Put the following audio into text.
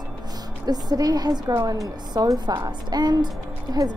The city has grown so fast and has